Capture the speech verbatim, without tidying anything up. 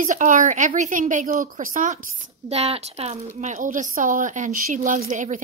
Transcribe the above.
These are everything bagel croissants that um, my oldest saw, and she loves the everything.